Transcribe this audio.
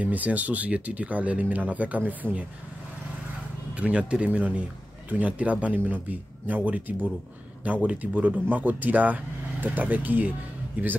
Misɛn susu ye titi ka lɛli mina na fɛ kami fun ye. Dunuya tere minɔ ni dunuya tira bani minɔ bi ɲa wari t'i bolo, ɲa wari t'i bolo. Donc mako tira tata bɛ k'i ye i bɛ se.